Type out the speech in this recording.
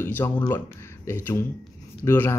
Tự do ngôn luận để chúng đưa ra.